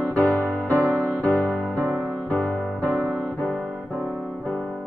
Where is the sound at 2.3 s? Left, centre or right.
Left.